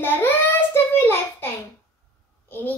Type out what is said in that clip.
The rest of your lifetime. Any